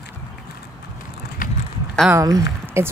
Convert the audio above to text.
It's